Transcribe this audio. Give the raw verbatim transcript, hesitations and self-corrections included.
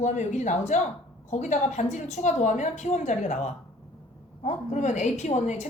구하면 요 길이 나오죠? 거기다가 반지름 추가 더하면 피원 자리가 나와. 어? 그러면 에이피원의